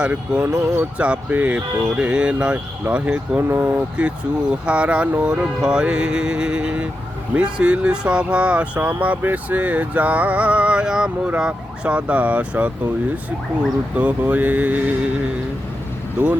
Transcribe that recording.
কোনো চাপে পড়ে নয়, নহে কোনো কিছু হারানোর ভয়ে। মিছিল সভা সমাবেশে যায় আমরা সদা স্বতঃস্ফূর্ত হয়ে।